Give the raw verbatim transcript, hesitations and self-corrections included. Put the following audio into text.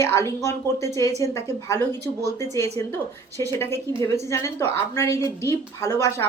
আলিঙ্গন করতে চেয়েছেন, তাকে ভালো কিছু বলতে চেয়েছেন, তো সে সেটাকে কি ভেবেছে জানেন তো? আপনার এই যে ডিপ ভালোবাসা।